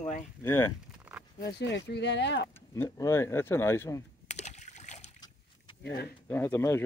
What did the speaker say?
Anyway. Yeah. No sooner threw that out. Right, that's a nice one. Yeah, don't have to measure.